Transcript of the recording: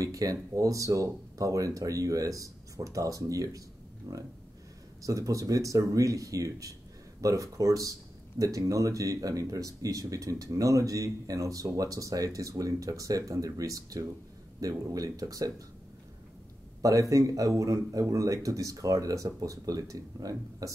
We can also power entire US for 1,000 years, right? So the possibilities are really huge. But of course, the technology, I mean, there's issue between technology and also what society is willing to accept and the risk to they were willing to accept. But I think I wouldn't like to discard it as a possibility, right? As